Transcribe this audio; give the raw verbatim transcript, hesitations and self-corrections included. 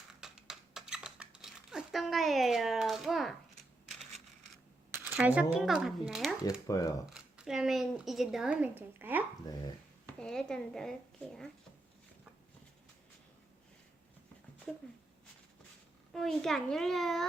어떤가요, 여러분? 잘 섞인 것 같나요? 예뻐요. 그러면 이제 넣으면 될까요? 네. 네, 일단 넣을게요. 어, 이게 안 열려요.